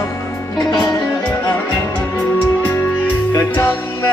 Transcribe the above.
ำคัญ ก็จังแม